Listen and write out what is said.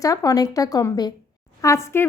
চাপ অনেকটা কমবে। আজকে।